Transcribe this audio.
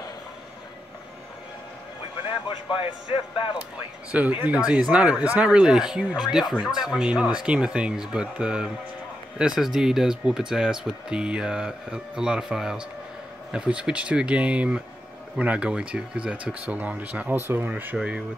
We've been ambushed by a Sith battle fleet. So you can see it's not really a huge difference, I mean, in the scheme of things, but the SSD does whoop its ass with the a lot of files. Now if we switch to a game, we're not going to, because that took so long just now. Also, I want to show you what